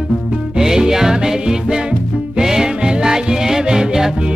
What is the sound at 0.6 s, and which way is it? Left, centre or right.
Music, centre.